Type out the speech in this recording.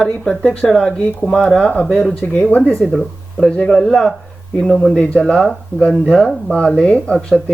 ಪ್ರತ್ಯಕ್ಷಳಾಗಿ ಕುಮಾರ ಅಭಯರುಚಿಗೆ ವಂದಿಸಿದಳು. ಪ್ರಜೆಗಳೆಲ್ಲ ಇನ್ನು ಮುಂದೆ ಜಲ, ಗಂಧ, ಮಾಲೆ, ಅಕ್ಷತೆ.